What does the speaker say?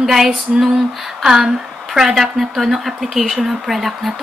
Guys, nung product na to, nung application ng product na to.